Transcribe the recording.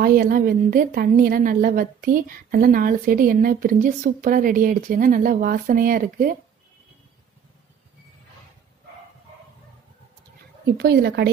காயெல்லாம் வெந்து தண்ணியெல்லாம் நல்லா வற்றி நல்லா 4 சைடு எண்ணெய் பிரிஞ்சு சூப்பராக ரெடி ஆகிடுச்சுங்க. நல்லா வாசனையாக இருக்குது. இப்போ இதில்.